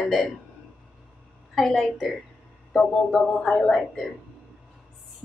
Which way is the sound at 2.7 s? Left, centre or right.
Centre.